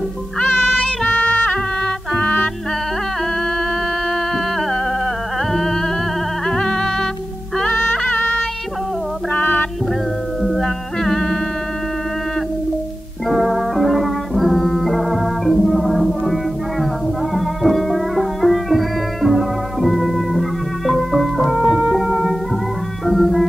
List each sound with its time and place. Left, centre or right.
0.4 s music: centre
1.0 s music: left
5.5 s music: centre; by 9.7 s left
10.4 s music: centre
13.3 s music: centre
23.0 s music: centre